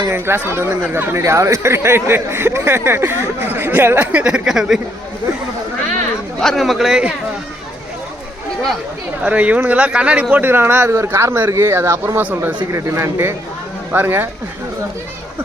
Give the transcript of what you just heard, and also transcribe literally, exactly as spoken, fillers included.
என் classmate வந்து இங்க இருக்கா பின்னாடி. ஆளு எல்லாமே இருக்காது. பாருங்க மக்களே, பாருங்க, இவனுங்கெல்லாம் கண்ணாடி போட்டுக்கிறாங்கன்னா அதுக்கு ஒரு காரணம் இருக்குது. அது அப்புறமா சொல்கிறேன் சீக்ரெட் என்னன்ட்டு. பாருங்க.